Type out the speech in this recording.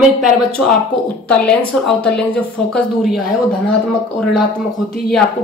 प्यारे बच्चों आपको उत्तल लेंस और अवतल लेंस जो फोकस दूरियां है वो धनात्मक और ऋणात्मक होती है, ये आपको।